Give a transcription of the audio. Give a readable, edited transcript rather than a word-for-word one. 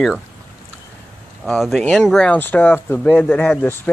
Here. The in-ground stuff, the bed that had the